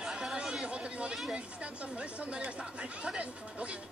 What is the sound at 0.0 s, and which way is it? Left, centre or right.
Chatter, centre.